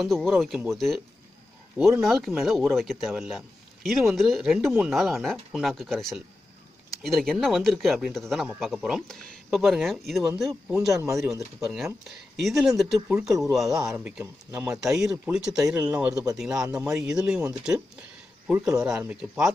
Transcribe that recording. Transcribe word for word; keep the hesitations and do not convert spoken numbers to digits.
வந்து ஊற வைக்கும்போது ஒரு நாளுக்கு மேலே ஊற வைக்க தேவையில்லை. இது வந்து ரெண்டு மூணு நாள் ஆன புண்ணாக்கு கரைசல். இதில் என்ன வந்திருக்கு அப்படின்றத தான் நம்ம பார்க்க போகிறோம். இப்போ பாருங்கள், இது வந்து பூஞ்சான் மாதிரி வந்திருக்கு பாருங்கள். இதில் இருந்துட்டு புழுக்கள் உருவாக ஆரம்பிக்கும். நம்ம தயிர் புளிச்ச தயிரெல்லாம் வருது பார்த்தீங்களா, அந்த மாதிரி இதுலேயும் வந்துட்டு புழுக்கள் வர ஆரம்பிக்கும். பார்த்து.